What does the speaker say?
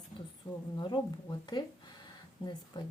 Стосовно роботи, несподіванки.